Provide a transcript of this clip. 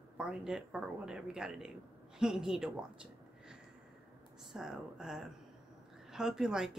Find it or whatever you got to do. You need to watch it. So, hope you like